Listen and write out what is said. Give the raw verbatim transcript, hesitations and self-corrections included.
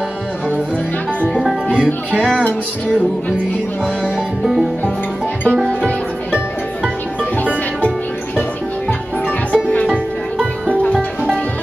You can still be mine.